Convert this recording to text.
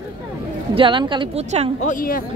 Jalan Kalipucang. Oh iya.